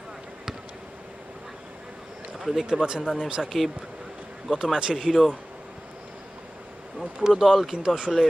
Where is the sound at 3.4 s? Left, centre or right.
Centre.